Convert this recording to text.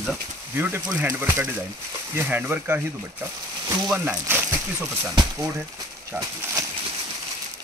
Beautiful handwork का design, ये handwork का ही दुपट्टा 2195, 2195 कोड है, 4 पीस।